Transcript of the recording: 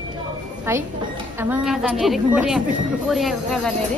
है आमा। कहाँ जाने अरे? कोरियाको कहाँ जाने अरे?